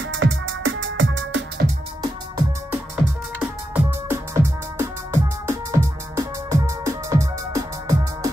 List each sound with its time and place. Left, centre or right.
0.0 s music: right
3.3 s music: centre